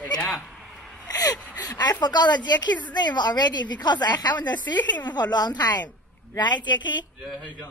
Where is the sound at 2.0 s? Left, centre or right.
Left.